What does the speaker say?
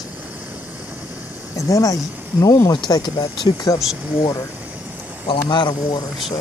And then I normally take about 2 cups of water. Well, I'm out of water, so.